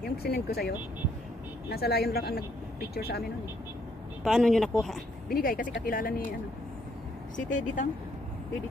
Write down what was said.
Yung sinend ko sa'yo, nasa Lion Rock ang nagpicture sa amin noon. Paano nyo nakuha? Binigay kasi kakilala ni ano, si Teddy Tang. Teddy.